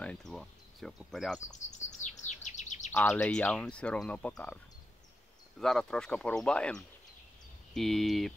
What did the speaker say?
Знаєте, во, все по порядку. Але я вам все одно покажу. Зараз трошки порубаємо і.